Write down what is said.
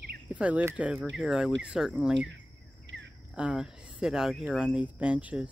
If I lived over here, I would certainly sit out here on these benches.